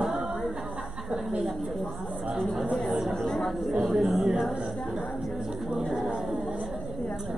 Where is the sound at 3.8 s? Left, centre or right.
Centre.